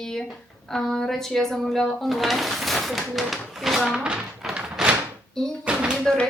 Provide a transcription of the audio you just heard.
Речі я замовляла онлайн, такі як піжама. І її, до речі,